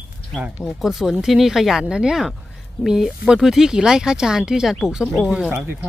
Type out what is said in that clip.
ใช่ โอ้คนสวนที่นี่ขยันนะเนี่ย มีบนพื้นที่กี่ไร่คะอาจารย์ที่อาจารย์ปลูกส้มโอเนี่ย 35